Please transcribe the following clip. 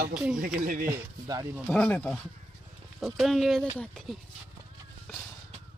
दाढ़ी में लेता। ओकरो लेवे तो कहती।